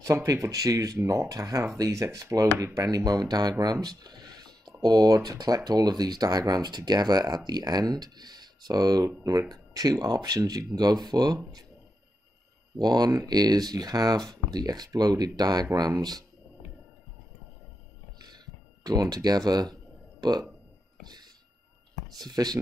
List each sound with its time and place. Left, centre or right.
0.0 s speech: right
2.6 s speech: right
12.7 s speech: right
18.2 s a sound: right
21.0 s a sound: right
22.1 s speech: right